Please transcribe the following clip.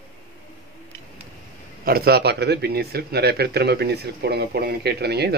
அடுத்ததாக பார்க்குறது பின்னி சில்க். நிறைய பேர் திரும்ப பின்னி சில்க் போடுங்க போடுங்கன்னு கேட்டிருந்தீங்க. இது